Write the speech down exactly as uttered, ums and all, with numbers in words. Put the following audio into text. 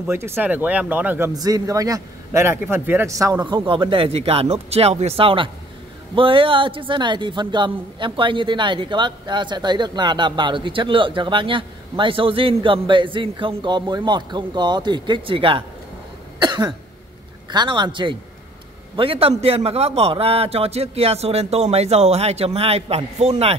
Với chiếc xe này của em đó là gầm zin các bác nhé. Đây là cái phần phía đằng sau nó không có vấn đề gì cả, nốp treo phía sau này. Với uh, chiếc xe này thì phần gầm em quay như thế này thì các bác uh, sẽ thấy được là đảm bảo được cái chất lượng cho các bác nhé. Máy số zin, gầm bệ zin, không có mối mọt, không có thủy kích gì cả. Khá là hoàn chỉnh. Với cái tầm tiền mà các bác bỏ ra cho chiếc Kia Sorento máy dầu hai chấm hai bản full này.